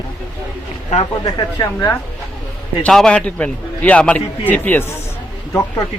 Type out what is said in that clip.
তারপর দেখাচ্ছি আমরা চাওয়া হেয়ার ট্রিটমেন্ট, ইয়া মানে CPS। CPS. Doctor.